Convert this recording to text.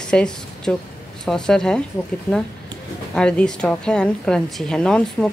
Size जो saucer है वो कितना अर्दी स्टॉक है एंड क्रंची है। Non smoke.